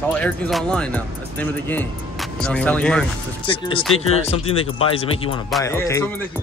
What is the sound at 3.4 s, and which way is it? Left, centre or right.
Speech, centre.